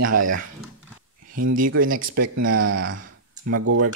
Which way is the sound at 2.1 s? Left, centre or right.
Right.